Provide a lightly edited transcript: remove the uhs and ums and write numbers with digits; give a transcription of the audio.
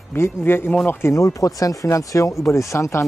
Bieten wir immer noch die 0% Finanzierung über die Santander.